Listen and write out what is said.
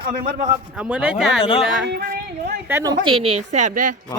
เอาไปหมดบ่ครับ เอาหมดเลยจ้านี่ละแต่นมจีนนี่แซ่บเด้อ